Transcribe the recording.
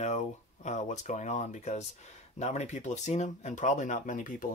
Know what's going on, because not many people have seen him, and probably not many people